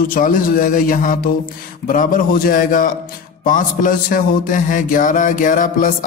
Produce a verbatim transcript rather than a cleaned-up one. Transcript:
चालीस हो जाएगा यहाँ, तो बराबर हो जाएगा पाँच प्लस छः होते हैं ग्यारह, ग्यारह प्लस।